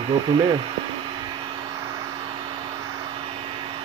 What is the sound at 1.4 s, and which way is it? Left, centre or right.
Vehicle, centre.